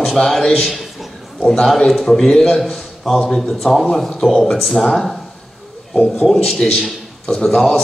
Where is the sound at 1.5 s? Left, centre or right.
Centre.